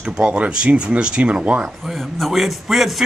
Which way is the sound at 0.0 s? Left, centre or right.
Centre.